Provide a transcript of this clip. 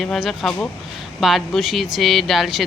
ভাজা খাবো। ভাত বসিয়েছে, ডাল।